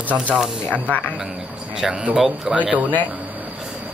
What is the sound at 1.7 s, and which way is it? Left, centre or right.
Speech, centre.